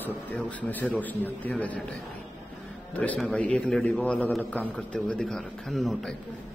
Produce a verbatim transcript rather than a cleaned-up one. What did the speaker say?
होती है उसमें से रोशनी आती है, वैसे टाइप की। तो इसमें भाई एक लेडी को अलग अलग काम करते हुए दिखा रखा है, नो टाइप।